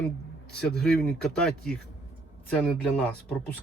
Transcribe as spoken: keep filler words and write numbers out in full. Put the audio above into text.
сімдесят гривень катати їх, це не для нас. Пропускаємо.